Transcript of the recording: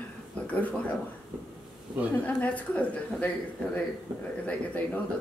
A good while. Well, And that's good. They know that.